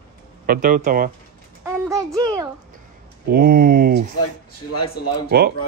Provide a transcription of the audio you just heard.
¿Cuál te gusta más? And the Geo. She likes the long Well,